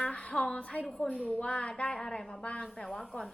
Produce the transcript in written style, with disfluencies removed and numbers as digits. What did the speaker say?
Haul ให้ทุกคนดูว่าได้อะไรมาบ้าง แต่ว่าก่อน